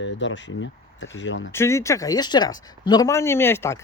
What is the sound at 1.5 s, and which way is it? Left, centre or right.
Speech, centre.